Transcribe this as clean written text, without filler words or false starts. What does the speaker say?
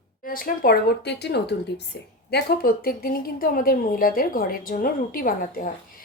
আসলাম পরবর্তী একটি নতুন টিপসে। দেখো, প্রত্যেক দিনই কিন্তু আমাদের মহিলাদের ঘরের জন্য রুটি বানাতে হয়।